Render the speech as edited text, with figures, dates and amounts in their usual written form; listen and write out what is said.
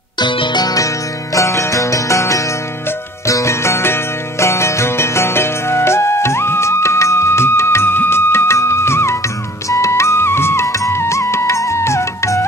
(no speech)